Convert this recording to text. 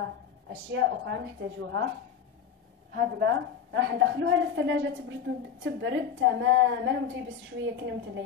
أشياء أخرى نحتاجوها. هكذا راح ندخلوها للثلاجه تبرد تماما وتيبس شوية كريمة.